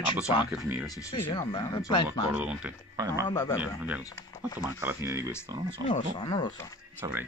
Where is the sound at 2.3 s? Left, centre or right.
Centre.